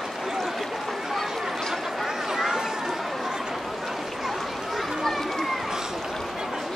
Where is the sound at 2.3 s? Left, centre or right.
Centre.